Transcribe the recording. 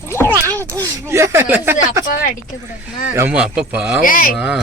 அப்பாவை அடிக்க கூடாதுமா? ஆமா, அப்பா பாவமா.